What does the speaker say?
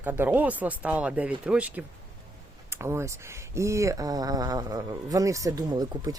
Така доросла стала, 9 років. Ось. І вони все думали купити.